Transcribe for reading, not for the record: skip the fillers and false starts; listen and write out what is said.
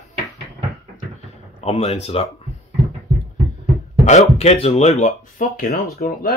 I'm not into that. I hope kids and Lou like, fucking hell, what's going up there?